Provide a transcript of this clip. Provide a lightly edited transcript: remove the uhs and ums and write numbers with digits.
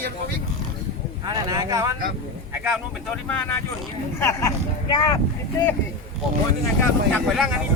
อะไรนะไอ้ก้าวมันไอ้ก้าวนู่นเป็นตัวที่มาหน้าจุน ก้าว ผมโอ้ยนึงไอ้ก้าวต้องจับไปร่างอันนี้